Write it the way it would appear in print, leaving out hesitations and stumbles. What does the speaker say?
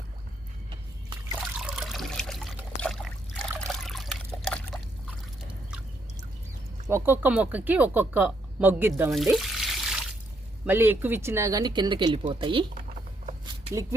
ఒక్కొక్క మొక్కకి ఒక్కొక్క మొగ్గిద్దామండి. మళ్ళీ ఎక్కువ ఇచ్చినా కానీ కిందకి వెళ్ళిపోతాయి. లిక్విడ్.